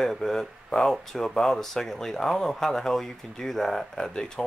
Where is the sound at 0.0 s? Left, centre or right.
Centre.